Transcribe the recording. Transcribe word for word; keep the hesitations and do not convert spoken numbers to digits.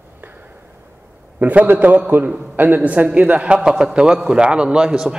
من فضل التوكل أن الإنسان إذا حقق التوكل على الله سبحانه.